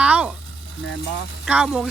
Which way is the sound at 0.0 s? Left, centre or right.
Centre.